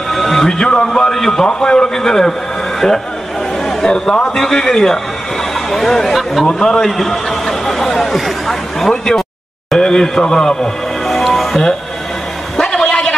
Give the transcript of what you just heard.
बीजोड़ो अखबार जो बांको एवड़ो की करे? हैं? यार दांत यूं की करिया? गुना रही। मुझे एक इंस्टाग्राम हो। हैं? मैंने बोला।